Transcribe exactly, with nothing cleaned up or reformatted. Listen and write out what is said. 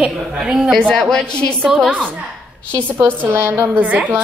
Is that what she's supposed? She's supposed to land on the zip line?